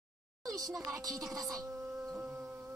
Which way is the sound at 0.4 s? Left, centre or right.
Right.